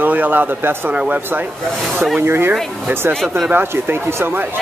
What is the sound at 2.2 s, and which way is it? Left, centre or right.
Speech, right.